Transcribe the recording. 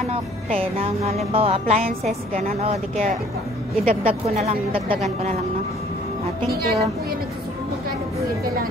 Ano, te, ng halimbawa, appliances, ganun. O, di kaya idagdag ko na lang, dagdagan ko na lang, no? Ah, thank you. Hindi nga lang po yan nagsusuko. Magkano po yun? Kailangan.